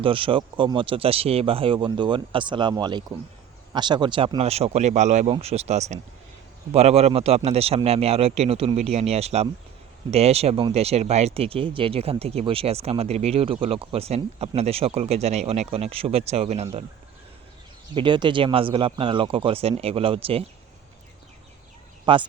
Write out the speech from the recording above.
দর্শক ও মৎস্যচাষী ভাই ও বন্ধুগণ, আসসালামু আলাইকুম। আশা করছি আপনারা সকলে ভালো এবং সুস্থ আছেন। বরাবরের মতো আপনাদের সামনে আমি আরও একটি নতুন ভিডিও নিয়ে আসলাম। দেশ এবং দেশের বাইরে থেকে যে যেখান থেকে বসে আজকে আমাদের ভিডিওটুকু লক্ষ্য করছেন, আপনাদের সকলকে জানাই অনেক অনেক শুভেচ্ছা ও অভিনন্দন। ভিডিওতে যে মাছগুলো আপনারা লক্ষ্য করছেন, এগুলো হচ্ছে 5।